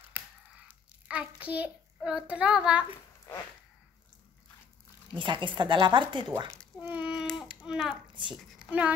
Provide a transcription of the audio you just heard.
A chi lo trova? Mi sa che sta dalla parte tua. No. Sì. No.